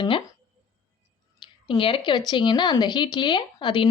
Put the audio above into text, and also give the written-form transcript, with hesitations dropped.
நீங்கள் இறக்கி வச்சிங்கன்னா அந்த ஹீட்லேயே அது இன்னும்.